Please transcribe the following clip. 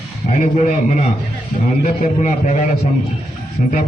ఆయన కూడా మన అందరి తరఫున ప్రగాఢ సంతాప.